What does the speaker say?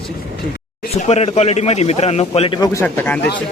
ठीक. Super red क्वालिटीमध्ये मित्रांनो, quality बघू शकता कांद्याची.